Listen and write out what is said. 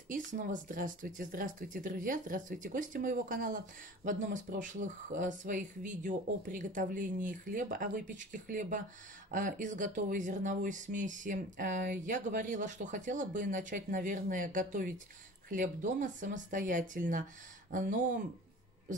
И снова здравствуйте, здравствуйте, друзья, здравствуйте, гости моего канала. В одном из прошлых своих видео о приготовлении хлеба, о выпечке хлеба из готовой зерновой смеси, я говорила, что хотела бы начать, наверное, готовить хлеб дома самостоятельно, но